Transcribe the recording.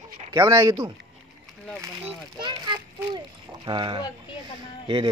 क्या बनाएगी तू? हाँ ये।